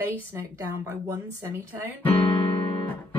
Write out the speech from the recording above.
bass note down by one semitone.